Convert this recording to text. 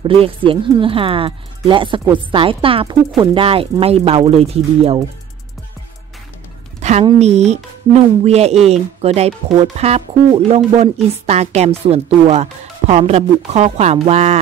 เรียกเสียงฮือฮาและสะกดสายตาผู้คนได้ไม่เบาเลยทีเดียว ทั้งนี้หนุ่มเวียร์เองก็ได้โพสต์ภาพคู่ลงบนอินสตาแกรมส่วนตัวพร้อมระบุข้อความว่า